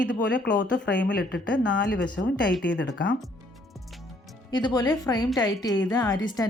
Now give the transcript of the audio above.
ഇതുപോലെ ക്ലോത്ത് ഫ്രെയിമിലിട്ടിട്ട് നാല് വശവും ടൈറ്റ് ചെയ്തെടുക്കാം. ഇതുപോലെ ഫ്രെയിം ടൈറ്റ് ചെയ്ത് ആരി സ്റ്റാൻഡ്.